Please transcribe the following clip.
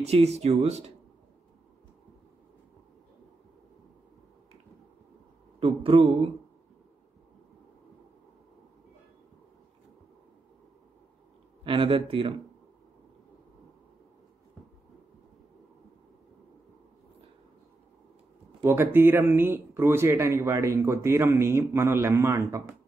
Which is used to prove another theorem. ఒక థీరంని prove చేయడానికి వాడే ఇంకో థీరంని మనం లెమ్మా అంటాం.